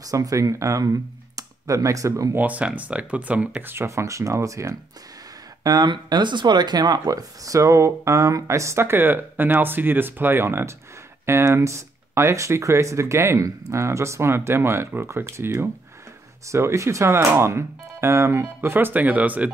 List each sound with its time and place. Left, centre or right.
0.0 s speech: right
2.3 s speech: centre
3.7 s speech: right
5.6 s speech: right
5.9 s speech: right; by 19.5 s centre